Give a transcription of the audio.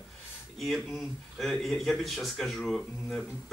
І я більше скажу.